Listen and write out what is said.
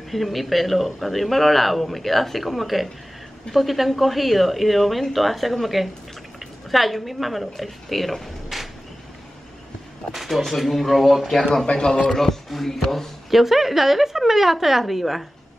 Miren mi pelo, cuando yo me lo lavo me queda así como que un poquito encogido y de momento hace como que, o sea, yo misma me lo estiro. Yo soy un robot que rompe todos los culitos. Yo sé, ya debe esas medias hasta allá arriba.